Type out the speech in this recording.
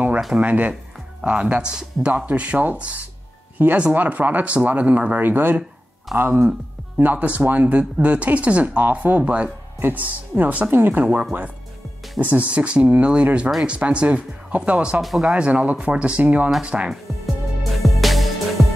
Recommend it. That's Dr. Schulze. He has a lot of products. A lot of them are very good. Not this one. The taste isn't awful, but it's, you know, something you can work with. This is 60 milliliters, very expensive. Hope that was helpful, guys, and I'll look forward to seeing you all next time.